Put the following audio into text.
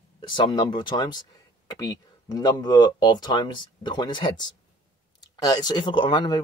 some number of times. It could be the number of times the coin is heads. So if I've got a random variable